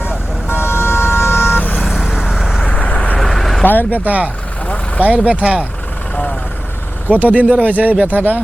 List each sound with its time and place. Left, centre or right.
0.0 s vehicle: left
1.5 s vehicle: left
1.9 s vehicle: centre
2.6 s vehicle: left
3.2 s vehicle: centre
3.6 s speech: left
4.0 s speech: right
7.1 s speech: right